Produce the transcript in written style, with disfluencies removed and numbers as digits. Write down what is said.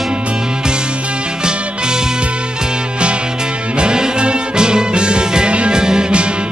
Let us go beginning.